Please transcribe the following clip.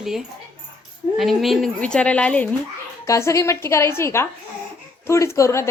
आणि मेन विचारायला आले मी का सगळी मटकी करायची का थोडीच करू ना.